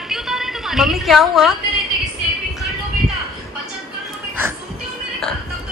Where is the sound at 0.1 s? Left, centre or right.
Centre.